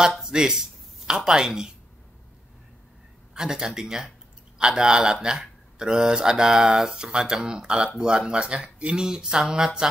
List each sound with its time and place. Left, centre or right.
0.2 s speech: centre
3.3 s speech: centre